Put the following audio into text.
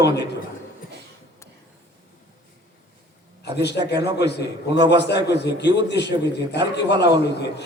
যেত না। হাদিসটা কেন কইছে, কোন অবস্থায় কইছে, কি উদ্দেশ্য কইছে, তার কি ফলাফল হয়েছে,